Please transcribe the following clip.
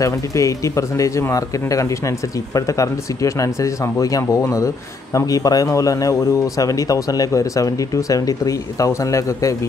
70 to 80% മാർക്കറ്റിന്റെ condition അനുസരിച്ച്, ഇപ്പോഴത്തെ കറണ്ട് സിറ്റുവേഷൻ അനുസരിച്ച് സംഭവിക്കാൻ പോകുന്നത് നമുക്ക് ഈ പറയുന്ന പോലെ തന്നെ ഒരു 70,000-ലേക്ക് വരും, 70 to 73 തൗസൻഡിലേക്കൊക്കെ.